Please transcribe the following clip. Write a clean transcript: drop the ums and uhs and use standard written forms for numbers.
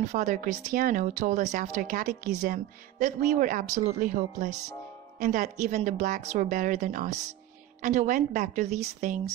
Father Cristiano told us after catechism that we were absolutely hopeless, and that even the blacks were better than us. And I went back to these things.